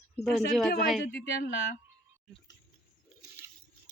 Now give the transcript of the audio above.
दोन जीवाचं आहे. ठेवायचं ते त्यांना.